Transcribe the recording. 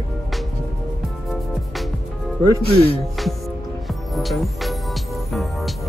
Crispy. Okay.